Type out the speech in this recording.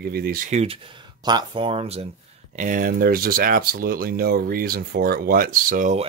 Give you these huge platforms, and there's just absolutely no reason for it whatsoever.